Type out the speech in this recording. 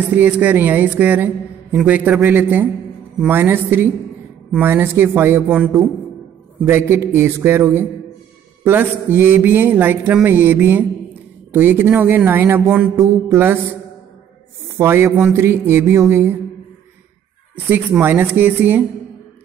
3 ए square है, यहाँ ए square है, इनको एक तरफ ले लेते हैं। -3 माइनस के 5/2 bracket a square हो गया, प्लस ये भी है लाइक टर्म में, ये भी है, तो ये कितने हो गए 9/2 प्लस 5/3 ए भी हो गई है, 6 माइनस के ए सी है।